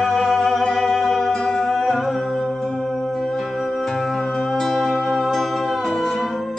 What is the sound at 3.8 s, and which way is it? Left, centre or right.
Music, centre.